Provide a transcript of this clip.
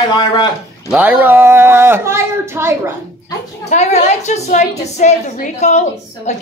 Lyra. Lyra! Liar, Tyra. Tyra, I'd just like to say the recall.